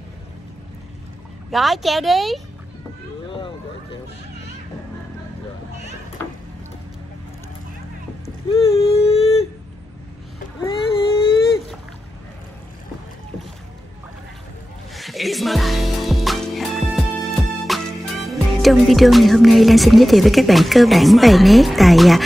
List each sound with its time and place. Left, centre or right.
1.5 s speech: centre
3.3 s vehicle: centre
8.5 s a sound: centre
10.6 s baby cry: centre
15.0 s music: centre